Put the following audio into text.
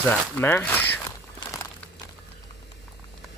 That mash.